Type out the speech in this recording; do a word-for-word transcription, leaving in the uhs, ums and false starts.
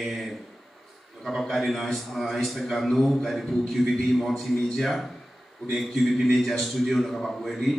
Nou kapab gade nan Instagram nou, gade pou Q V P Multimedia oubyen Q V P Media Studio, nou kapab wè li.